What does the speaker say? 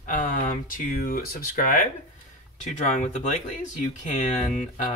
To subscribe to Drawing with the Blakeleys, you can